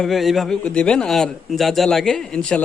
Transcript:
এইভাবে দেবেন, আর যা যা লাগে ইনশাল্লাহ।